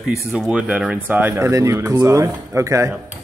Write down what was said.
Pieces of wood that are inside. That and then you glue them? Okay. Yep.